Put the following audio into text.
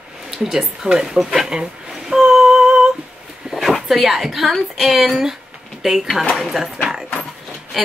You just pull it open. Oh. So yeah, it comes in, they come in dust bags.